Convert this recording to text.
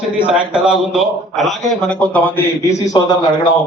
Act ఎలాగుందో అలాగే మన కొంతమంది బీసీ సోదరులు అడగడం.